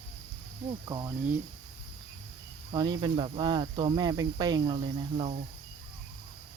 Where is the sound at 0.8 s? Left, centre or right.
Centre.